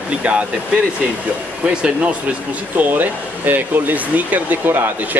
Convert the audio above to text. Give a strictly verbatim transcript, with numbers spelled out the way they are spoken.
Applicate. Per esempio, questo è il nostro espositore eh, con le sneaker decorate, cioè.